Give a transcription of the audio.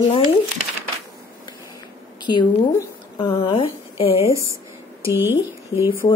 Line. Q, R, S, T, leave 4.